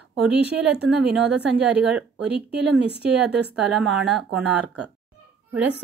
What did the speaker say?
ഒഡീഷയിലെത്തുന്ന വിനോദസഞ്ചാരികൾ ഒരിക്കലും മിസ് ചെയ്യാത്തൊരു സ്ഥലമാണ് കൊണാർക്ക്. ഇവിടെ.